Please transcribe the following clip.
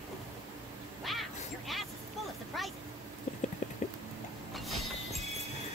Wow, your ass is full of surprises.